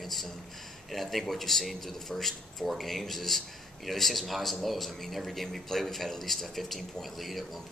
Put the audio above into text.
And I think what you've seen through the first four games is, you've seen some highs and lows. I mean, every game we play, we've had at least a 15-point lead at one